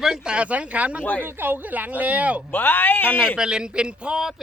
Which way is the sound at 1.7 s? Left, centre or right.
Right.